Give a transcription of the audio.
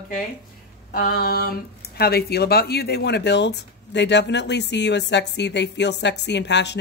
Okay. How they feel about you. They want to build. They definitely see you as sexy. They feel sexy and passionate.